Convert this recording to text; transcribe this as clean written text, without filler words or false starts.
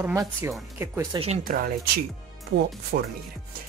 Informazioni che questa centrale ci può fornire.